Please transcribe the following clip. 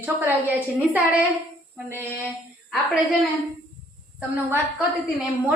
છોકરા ગયા છે નિશાળે અને આપણે છે ને તમને હું વાત કરતી હતી ને એમ.